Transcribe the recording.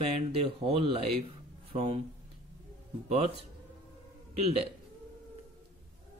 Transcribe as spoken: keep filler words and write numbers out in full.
Spend their whole life from birth till death.